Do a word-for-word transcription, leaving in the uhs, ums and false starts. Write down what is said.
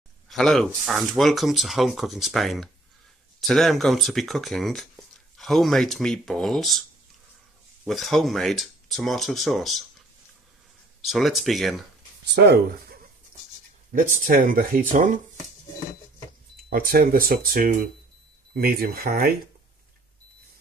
Hello and welcome to Home Cooking Spain. Today I'm going to be cooking homemade meatballs with homemade tomato sauce. So let's begin. So let's turn the heat on. I'll turn this up to medium high.